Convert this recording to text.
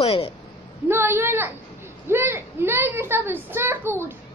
Planet. No, you're not. None of your stuff is circled.